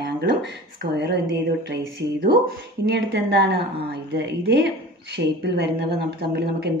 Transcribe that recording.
ട്രയാങ്കിളും സ്ക്വയറും എന്ത് ചെയ്തു? ട്രേസ് ചെയ്തു. ഇനി അടുത്ത് എന്താണ്? ഇതേ ഷേപ്പിൽ വരുന്നവ തമ്മിൽ നമുക്ക് എന്ത്